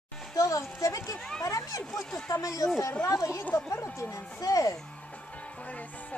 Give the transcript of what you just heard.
Todo, se ve que para mí el puesto está medio cerrado y estos perros tienen sed. Puede ser.